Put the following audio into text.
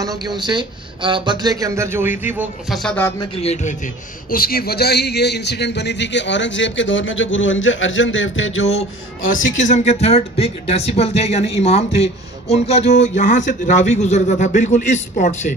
की उनसे बदले के अंदर जो हुई थी वो फसादात में क्रिएट हुए थे। उसकी वजह ही ये इंसिडेंट बनी थी कि औरंगज़ेब के दौर में जो गुरु अर्जन देव थे, जो सिखिज़्म के third big decibel थे यानी इमाम थे, उनका जो यहाँ से रावी गुजरता था बिल्कुल इस स्पॉट से।